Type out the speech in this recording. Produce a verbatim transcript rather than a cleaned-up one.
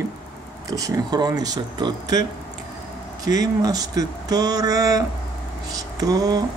Το συγχρόνισα τότε και είμαστε τώρα στο.